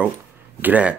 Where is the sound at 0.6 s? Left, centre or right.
Right.